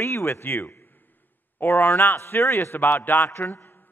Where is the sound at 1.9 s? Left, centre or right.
Left.